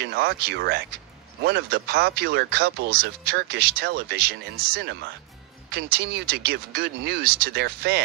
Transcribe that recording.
Akyürek, one of the popular couples of Turkish television and cinema, continue to give good news to their fans.